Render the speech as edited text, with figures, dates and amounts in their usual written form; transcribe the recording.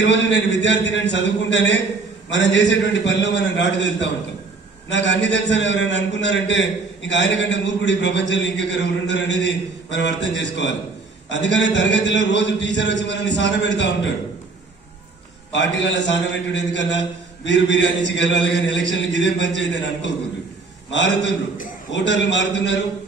రోజు నేను విద్యార్థిని చదువుకుంటేనే మనం చేసేటువంటి పనిలో మనం రాటు వెళ్తూ ఉంటాం. నాకు అన్ని తెలుసు అని ఎవరైనా అనుకున్నారంటే ఇంకా ఆయన కంటే మూర్ఖుడు ఈ ప్రపంచంలో ఇంకెవరు ఎవరు ఉండరు అనేది మనం అర్థం చేసుకోవాలి. అందుకనే తరగతిలో రోజు టీచర్ వచ్చి మనల్ని సాన పెడతా ఉంటాడు. పార్టీలలో సాన పెట్టుడు ఎందుకన్నా, మీరు బిర్యానీ నుంచి గెలవాలి కానీ ఎలక్షన్లకి ఇదేం పంచాయతీ అని అనుకోకూడదు. మారుతున్నారు, ఓటర్లు మారుతున్నారు.